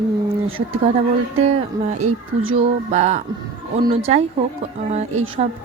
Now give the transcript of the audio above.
সত্যি কথা বলতে এই পুজো বা অন্য যাই হোক, এইসব।